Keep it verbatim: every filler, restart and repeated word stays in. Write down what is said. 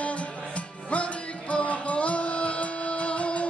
Maar ik begon.